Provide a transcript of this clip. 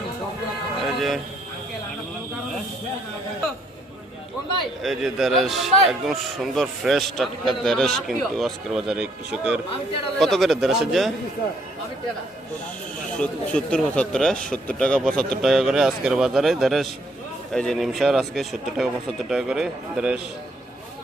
এই যে ঢেঁড়স একদম সুন্দর ফ্রেশ টাটকা ঢেঁড়স কিন্তু আজকের বাজারে কৃষকের। কত করে ঢেঁড়সের যে? 70 75, 70 টাকা 75 টাকা করে আজকের বাজারে ঢেঁড়স। এই যে নিমসার আজকে 70 টাকা 75 টাকা করে ঢেঁড়স।